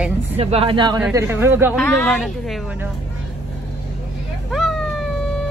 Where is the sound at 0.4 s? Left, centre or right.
Centre.